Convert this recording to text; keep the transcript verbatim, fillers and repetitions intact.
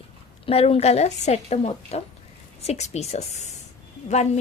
Maroon colour set మొత్తం six pieces one.